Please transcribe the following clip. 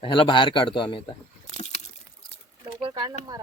ह्याला बाहेर काढतो आम्ही आता. लवकर काढ ना मारा.